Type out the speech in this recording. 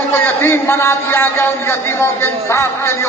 को यतीम बना दिया गया, उन यतीमों के इंसाफ के लिए।